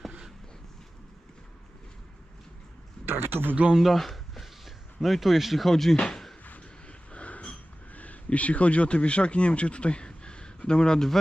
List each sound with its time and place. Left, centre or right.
3.1 s speech: right
3.8 s speech: centre
6.4 s a sound: left
7.9 s speech: left; by 11.1 s centre